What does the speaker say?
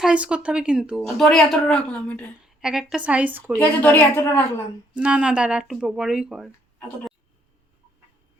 Size করতে হবে কিন্তু। দড়ি এতটা রাখলাম এটা। এক একটা সাইজ করি। ঠিক আছে, দড়ি এতটা রাখলাম। না না, দাঁড়া, একটু বড়ই কর। এতটা।